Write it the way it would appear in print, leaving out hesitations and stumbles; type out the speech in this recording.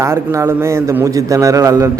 யாருக்குனாலுமே இந்த மூச்சு திணறல், அலர்ஜி.